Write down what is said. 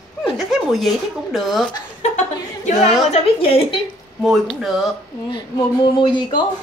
Ừ, thấy mùi vị thấy cũng được. Chưa ăn mà sao biết gì? Mùi cũng được. Ừ, mùi gì cô?